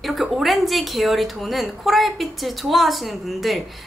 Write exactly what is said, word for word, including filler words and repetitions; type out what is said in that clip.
이렇게 오렌지 계열이 도는 coral빛을 좋아하시는 분들,